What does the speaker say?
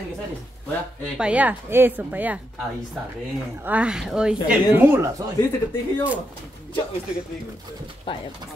Para allá, eso, para allá. Ahí está, ve. Ah, hoy sí. ¡Qué mula soy! ¿Viste que te dije yo? Yo, ¿viste que te dije? Vaya, pues.